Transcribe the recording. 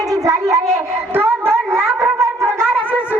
झाली आहे. 2-2 लाख रुपये पगार असून.